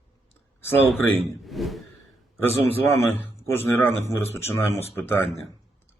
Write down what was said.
Слава Україні! Разом з вами кожний ранок ми розпочинаємо з питання.